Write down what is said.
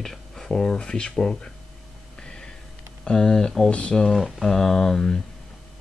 For Fishborg. And also.